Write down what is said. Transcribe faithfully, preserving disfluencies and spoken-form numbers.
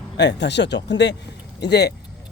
네, 다 쉬었죠. 근데 이제.